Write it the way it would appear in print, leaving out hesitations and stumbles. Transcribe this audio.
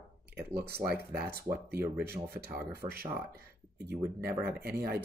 It looks like that's what the original photographer shot. You would never have any idea.